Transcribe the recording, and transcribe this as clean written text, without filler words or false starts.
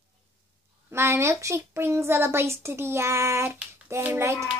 My milkshake brings all the boys to the yard. Damn right.